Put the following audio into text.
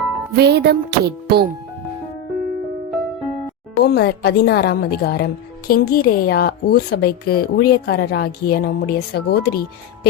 வேதம் கேட்போம். ரோமர் 16ஆம் அதிகாரம். கெங்கிரேயா ஊர் சபைக்கு ஊழியக்காரராகிய நம்முடைய சகோதரி.